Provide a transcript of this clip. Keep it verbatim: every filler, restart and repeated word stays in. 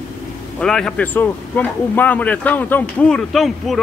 Olha lá, já pensou como o mármore é tão, tão puro, tão puro.